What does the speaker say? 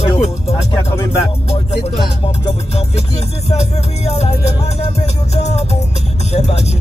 Écoute, Askia coming back. C'est toi. C'est qui?